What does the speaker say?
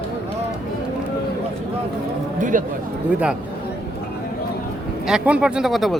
দুই দাঁত বয়স। দুই দাঁত। এখন পর্যন্ত কত বল?